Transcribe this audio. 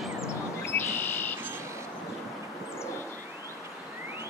(no speech)